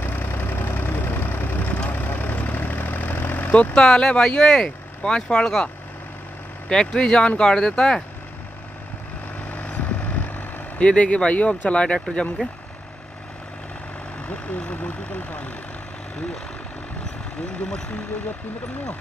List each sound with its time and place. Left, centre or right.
0.0 s vehicle: left
3.7 s speech: centre
6.7 s speech: centre
9.4 s vehicle: left
14.2 s speech: centre